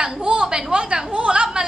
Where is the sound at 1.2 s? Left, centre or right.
Right.